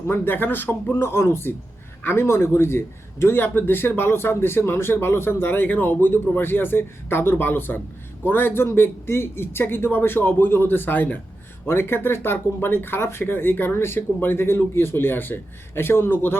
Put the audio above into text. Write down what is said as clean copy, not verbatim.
মানে দেখানো সম্পূর্ণ অনুচিত। আমি মনে করি যে যদি আপনি দেশের ভালো চান, দেশের মানুষের ভালো চান, যারা এখানে অবৈধ প্রবাসী আছে তাদের ভালো চান। কোনো একজন ব্যক্তি ইচ্ছাকৃতভাবে সে অবৈধ হতে চায় না। অনেক ক্ষেত্রে তার কোম্পানি খারাপ, সেখানে এই কারণে সে কোম্পানি থেকে লুকিয়ে চলে আসে, এসে অন্য কোথাও।